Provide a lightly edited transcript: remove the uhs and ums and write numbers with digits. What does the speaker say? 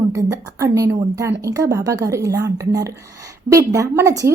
ఉంటుందో అక్కడ నేను ఉంటాను. ఇంకా బాబాగారు ఇలా అంటున్నారు, బిడ్డ, మన జీవితం.